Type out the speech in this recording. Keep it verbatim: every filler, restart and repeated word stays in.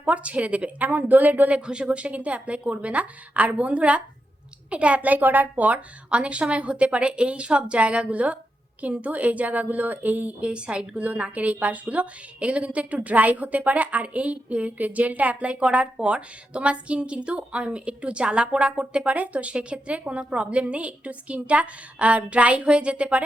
পর ছেড়ে দেবে, এমন ডলে ডলে ঘষে ঘষে কিন্তু অ্যাপ্লাই করবে না। আর বন্ধুরা, এটা অ্যাপ্লাই করার পর অনেক সময় হতে পারে এই সব জায়গাগুলো কিন্তু, এই জায়গাগুলো, এই এই সাইডগুলো, নাকের এই পাশগুলো, এগুলো কিন্তু একটু ড্রাই হতে পারে। আর এই জেলটা অ্যাপ্লাই করার পর তোমার স্কিন কিন্তু একটু জ্বালা পোড়া করতে পারে। তো সেক্ষেত্রে কোনো প্রবলেম নেই, একটু স্কিনটা ড্রাই হয়ে যেতে পারে।